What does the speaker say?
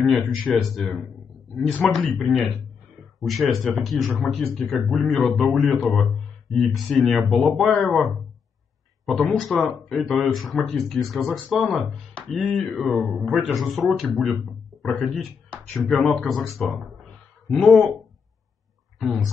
Принять участие, не смогли принять участие такие шахматистки, как Гульмира Даулетова и Ксения Балабаева, потому что это шахматистки из Казахстана, и в эти же сроки будет проходить чемпионат Казахстана. Но